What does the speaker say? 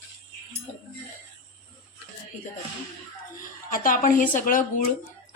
आता आपण हे सगळं गूळ.